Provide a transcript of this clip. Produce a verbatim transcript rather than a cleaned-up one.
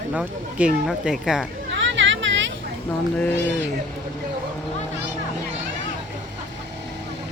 เราเก่งเราใจกล้า นอนเลย